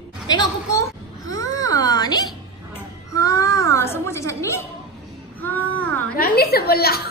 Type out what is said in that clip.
Tengok kuku. Ha, ni. Ha, semua cantik ni. Ha, ni. Yang ni sebelah.